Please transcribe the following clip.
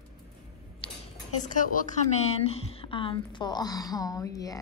His coat will come in full. Oh, yes.